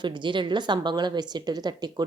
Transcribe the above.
ഫ്രിഡ്ജിലുള്ള സംഭവങ്ങൾ വെച്ചിട്ടൊരു തട്ടിക്കൂട്ട്.